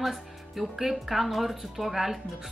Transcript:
Jau kaip ką norit su tuo galit miksuoti.